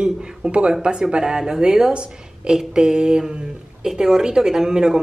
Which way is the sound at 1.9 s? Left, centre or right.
Right.